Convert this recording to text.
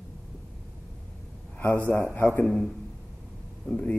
How's that? How can somebody